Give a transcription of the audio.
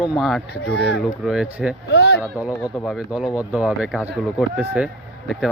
মাঠ জুড়ে লোক রয়েছে, তারা দলগতভাবে দলবদ্ধভাবে কাজগুলো করতেছে। দেখতে।